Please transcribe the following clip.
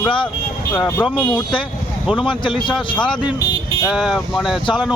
আমরা ব্রহ্ম মুহূর্তে হনুমান চালিসা সারাদিন মানে চালানো।